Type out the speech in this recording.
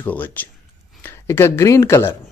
ఇక green colour.